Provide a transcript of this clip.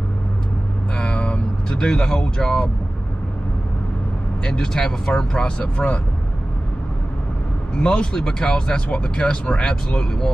To do the whole job and just have a firm price up front. Mostly because that's what the customer absolutely wants.